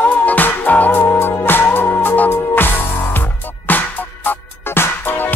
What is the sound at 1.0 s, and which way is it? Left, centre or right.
Music, left.